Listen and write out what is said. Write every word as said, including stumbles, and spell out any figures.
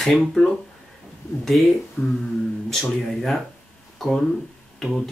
Ejemplo de mmm, solidaridad con todo.